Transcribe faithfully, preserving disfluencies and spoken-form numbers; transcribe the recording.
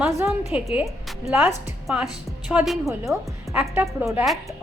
Amazon থেকে last পাঁচ ছ দিন হলো একটা প্রোডাক্ট।